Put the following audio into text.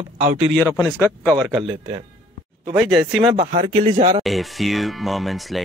Outerior अपन इसका cover कर लेते हैं। तो भाई जैसे ही मैं बाहर के लिए जा रहा A few moments later.